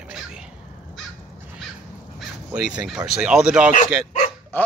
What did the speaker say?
Maybe. What do you think, Parsely? All the dogs get...